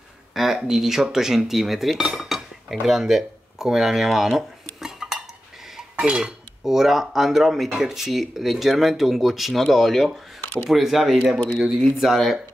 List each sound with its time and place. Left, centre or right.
0.3 s speech: centre
5.9 s dishes: centre
11.5 s speech: centre
12.0 s dishes: centre